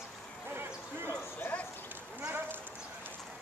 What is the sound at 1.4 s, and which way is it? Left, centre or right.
Dog, left.